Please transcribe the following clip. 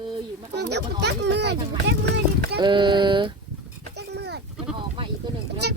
อยู่มันออก มันจักมือจักมือ เออ จักมือ มันออกมาอีกตัวหนึ่งแล้ว